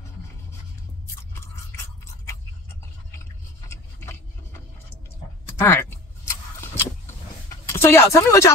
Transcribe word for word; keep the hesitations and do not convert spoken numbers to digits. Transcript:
All right. So y'all, tell me what y'all